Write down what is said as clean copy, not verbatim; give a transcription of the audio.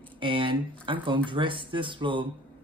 And I'm gonna dress this little